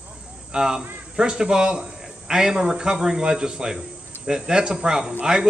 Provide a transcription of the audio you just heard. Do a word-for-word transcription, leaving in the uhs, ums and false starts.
Um, first of all, I am a recovering legislator. That, that's a problem. I